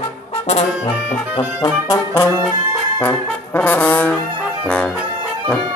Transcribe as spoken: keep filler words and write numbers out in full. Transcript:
(no speech)